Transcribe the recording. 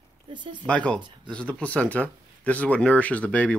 This is Michael, this is the placenta. This is what nourishes the baby.